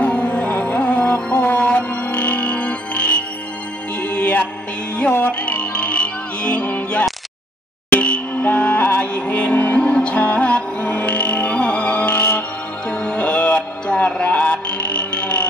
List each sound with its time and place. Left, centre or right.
0.0 s music: centre
8.8 s music: left
9.1 s music: left